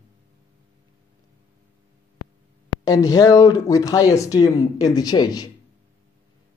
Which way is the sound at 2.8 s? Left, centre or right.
Centre.